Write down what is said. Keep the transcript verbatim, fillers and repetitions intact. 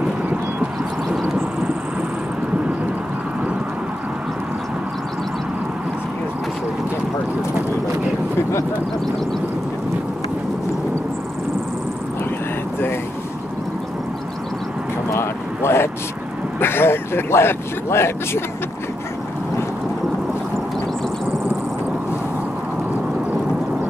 Excuse me, sir, you can't park your tornado there. Look at that thing. Come on, ledge, ledge, ledge, ledge.